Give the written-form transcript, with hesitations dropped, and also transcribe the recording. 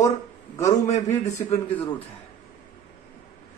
और गुरु में भी डिसिप्लिन की जरूरत है।